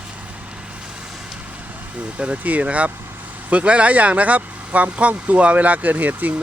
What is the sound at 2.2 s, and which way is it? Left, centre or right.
Speech, right.